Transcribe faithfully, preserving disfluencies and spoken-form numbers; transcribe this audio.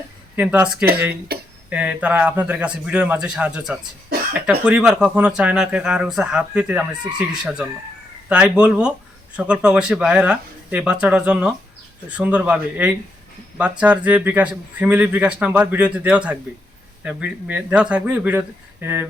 কিন্তু আজকে এই এ, তারা আপনাদের কাছে ভিডিওর মাঝে সাহায্য চাচ্ছে। একটা পরিবার কখনো চায় না কারো কাছে হাত পেতে আমরা চিকিৎসার জন্য। তাই বলবো সকল প্রবাসী ভাইয়েরা এই বাচ্চাটার জন্য সুন্দরভাবে এই বাচ্চার যে বিকাশ, ফ্যামিলি বিকাশ নাম্বার ভিডিওতে দেওয়া থাকবে, এ, বি- দেওয়া থাকবে ভিডিওতে।